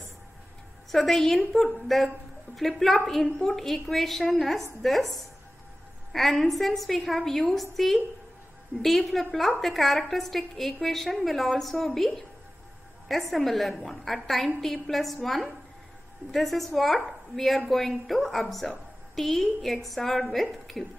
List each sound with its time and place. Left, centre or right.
0.9 s a woman's voice: centre